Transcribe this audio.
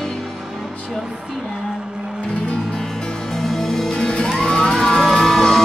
At your feet I lay.